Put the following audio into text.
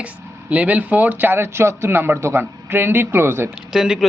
Level 4, 4-74 number দোকান, trendy closet. Trendy.